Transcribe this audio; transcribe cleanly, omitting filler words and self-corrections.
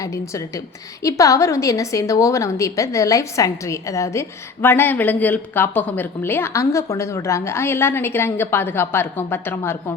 அப்படின்னு சொல்லிட்டு. இப்போ அவர் வந்து என்ன செய்ய, இந்த ஓவனை வந்து இப்போ இந்த லைஃப் சாங்சுரி, அதாவது வன விலங்குகள் காப்பகம் இருக்கும் இல்லையா, அங்கே கொண்டு வந்து விடுறாங்க. எல்லாரும் நினைக்கிறாங்க இங்கே பாதுகாப்பாக இருக்கும், பத்திரமா இருக்கும்.